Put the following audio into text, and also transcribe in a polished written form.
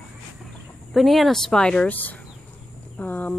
Banana spiders.